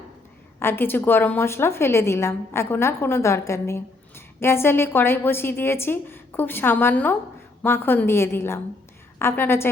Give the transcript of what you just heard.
আর কিছু গরম মশলা ফেলে দিলাম, এখন আর কোনো দরকার নেই। গ্যাস জ্বালিয়ে কড়াই বসিয়ে দিয়েছি, খুব সামান্য মাখন দিয়ে দিলাম। আপনারা চাইলে।